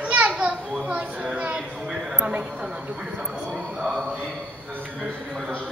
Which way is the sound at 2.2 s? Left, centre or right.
Right.